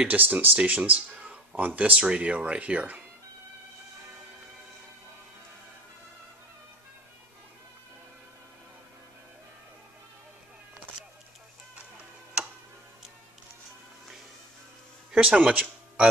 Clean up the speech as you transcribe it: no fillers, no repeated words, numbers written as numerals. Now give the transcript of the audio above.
Distant stations on this radio right here. Here's how much I